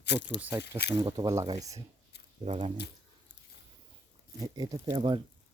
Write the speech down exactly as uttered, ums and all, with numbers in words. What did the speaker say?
প্রচুর সাইট্রাস গতবার লাগাইছে এই বাগানে। এটাতে আবার।